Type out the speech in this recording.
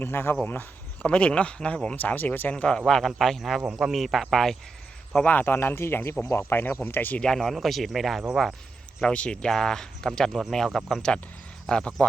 นะครับผมเนาะก็ไม่ถึงเนาะนะครับผม3-4%ก็ว่ากันไปนะครับผมก็มีปะปลาย เพราะว่าตอนนั้นที่อย่างที่ผมบอกไปนะครับผมจะฉีดยาหนอนมันก็ฉีดไม่ได้ เพราะว่าเราฉีดยากำจัดหนวดแมวกับกำจัดผักปอด